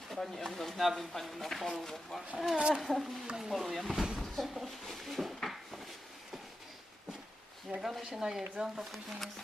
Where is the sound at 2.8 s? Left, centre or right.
Centre.